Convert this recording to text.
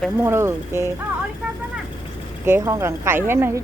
Pem muag lawm ces kev ho nqaim nqaim thiab neeg.